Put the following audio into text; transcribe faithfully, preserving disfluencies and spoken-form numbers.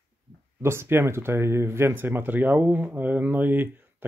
Dosypiemy tutaj więcej materiału, no i